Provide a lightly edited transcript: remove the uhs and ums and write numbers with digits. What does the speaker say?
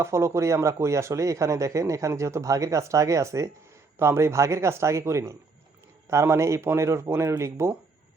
Follow করেই আমরা করি আসলে। এখানে দেখেন, এখানে যেহেতু ভাগের কাজটা আগে আছে, তো আমরা এই ভাগের কাজটা আগে করে নিই। তার মানে এই 15-র 15 লিখব।